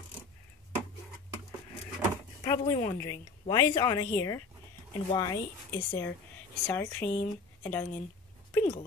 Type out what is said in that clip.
Probably wondering, why is Anna here? And why is there a sour cream and onion Pringle?